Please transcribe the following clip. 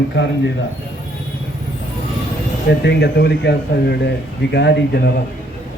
ഉദ്ഘാടനം ചെയ്ത ലത്തീൻ കത്തോലിക്ക സഭയുടെ വികാരി ജനറൽ.